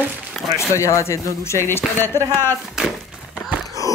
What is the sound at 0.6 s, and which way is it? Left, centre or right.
Speech, left.